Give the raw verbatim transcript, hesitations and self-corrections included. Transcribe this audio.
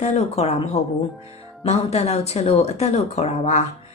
သက်လို့ခေါ်တာမဟုတ်ဘူး။မောင်အသက်လောက်ချစ်လို့အသက်လို့ခေါ်တာပါ။